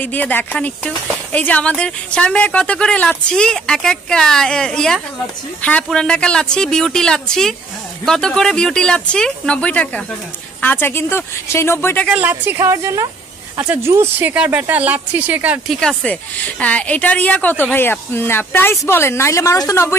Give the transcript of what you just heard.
দিয়ে দেখান একটু। এই যে আমাদের স্বামী ভাই কত করে লাচ্ছি এক এক ইয়া? হ্যাঁ, পুরান ঢাকার লাচ্ছি, বিউটি লাচ্ছি কত করে? বিউটি লাচ্ছি 90 টাকা। আচ্ছা, কিন্তু সেই 90 টাকার লাচ্ছি খাওয়ার জন্য, আচ্ছা জুস শেখার বেটা, লাচ্ছি শেখার ঠিক আছে। এটার ইয়া কত ভাইয়া, প্রাইস বলেন, নাইলে মানুষ তো 90।